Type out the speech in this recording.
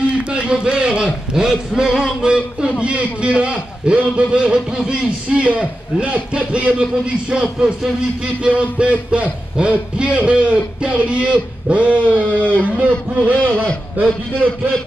Maillot vert, Florent Aubier qui est là, et on devrait retrouver ici la quatrième position pour celui qui était en tête, Pierre Carlier, le coureur du Vélo Club.